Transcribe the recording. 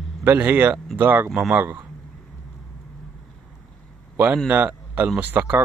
بل هي دار ممر، وأن المستقر.